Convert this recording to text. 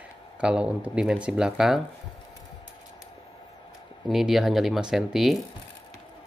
Kalau untuk dimensi belakang, ini dia hanya 5 cm.